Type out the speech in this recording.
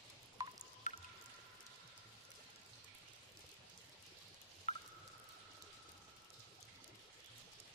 (no speech)